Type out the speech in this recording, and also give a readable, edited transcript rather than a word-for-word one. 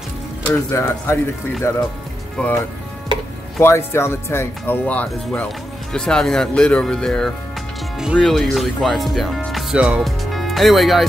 There's that. I need to clean that up, but quiets down the tank a lot as well. Just having that lid over there really, really quiets it down. So anyway, guys,